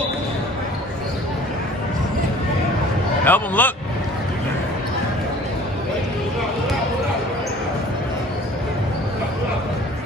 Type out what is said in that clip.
Help him look.